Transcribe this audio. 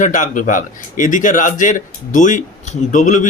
ডাক বিভাগ। এদিকে রাজ্যের দুই ডব্লিউবি।